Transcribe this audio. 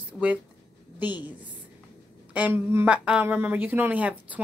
With these. And remember, you can only have